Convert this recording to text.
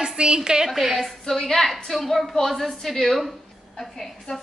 Sí, cállate. Okay, guys, so we got two more poses to do. Okay, so.